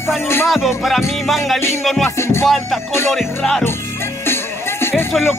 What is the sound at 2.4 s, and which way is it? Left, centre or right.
Music, centre.